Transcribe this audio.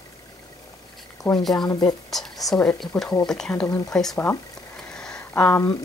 Going down a bit so it would hold the candle in place well.